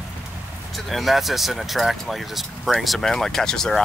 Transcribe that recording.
And that's just an attractant, like it just brings them in, like catches their